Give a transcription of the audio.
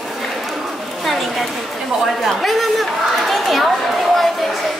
那你应该可以。要不要歪掉？没有没有没有，一点点要另外一边先。